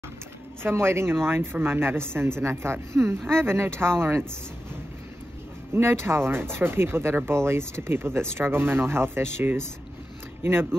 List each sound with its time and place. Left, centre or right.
0.6 s speech: right
5.8 s speech: right